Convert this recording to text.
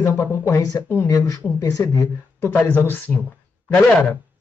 Ampla Concorrência, 1 Negros, 1 PCD, totalizando 5. Galera,